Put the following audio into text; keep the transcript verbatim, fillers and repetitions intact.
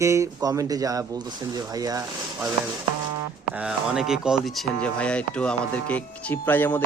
কমেন্টে যা বলতেছেন যে ভাইয়া, অনেকে কল দিচ্ছেন যে ভাইয়া একটু আমাদেরকে চিপ প্রাইজের মধ্যে।